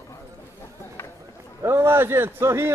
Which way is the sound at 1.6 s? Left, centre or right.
Right.